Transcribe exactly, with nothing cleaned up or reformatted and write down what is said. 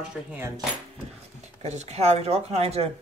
Wash your hands, because it carries all kinds of.